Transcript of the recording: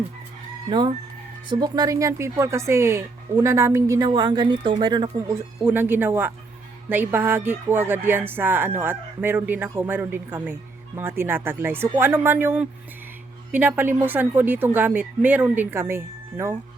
No? Subok na rin yan, people, kasi una naming ginawa ang ganito, mayroon akong unang ginawa na ibahagi ko agad yan sa ano, at mayroon din ako, mayroon din kami mga tinataglay. So kung ano man yung pinapalimusan ko ditong gamit, meron din kami, no?